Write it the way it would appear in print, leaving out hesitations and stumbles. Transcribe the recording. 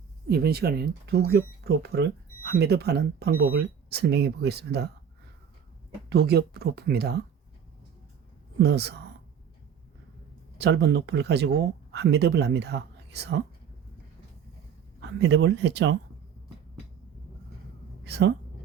이번 시간에는 두 겹 로프를 한 매듭하는 방법을 설명해 보겠습니다. 두 겹 로프입니다. 넣어서 짧은 로프를 가지고 한 매듭을 합니다. 그래서 한 매듭을 했죠. 그래서